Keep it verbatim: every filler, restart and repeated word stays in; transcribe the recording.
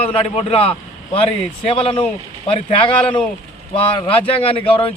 నడిబొడ్డున వారి సేవలను, వారి త్యాగాలను, వా రాజ్యాంగాన్ని గౌరవించ.